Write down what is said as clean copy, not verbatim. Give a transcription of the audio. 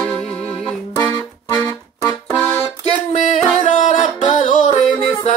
¿Quién me dará calor en esa